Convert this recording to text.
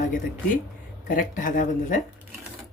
ಆಗ್ಯದ ಅಕ್ಕಿ ಕರೆಕ್ಟ್ ಹದ ಬಂದದ.